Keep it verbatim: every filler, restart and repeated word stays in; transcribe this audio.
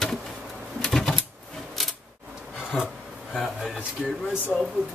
I just scared myself with.